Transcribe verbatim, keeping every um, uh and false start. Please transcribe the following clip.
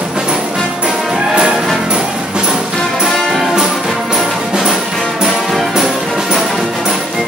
(no speech)